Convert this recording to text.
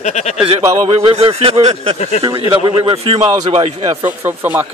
Is it? Well, we're a few miles away from our.